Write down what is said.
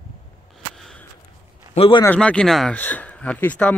Muy buenas máquinas, aquí estamos.